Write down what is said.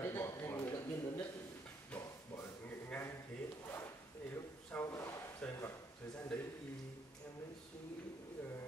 Đấy là thành động viên lớn nhất. Bỏ ngang thế. Thì lúc sau thời gian đấy thì em mới suy nghĩ.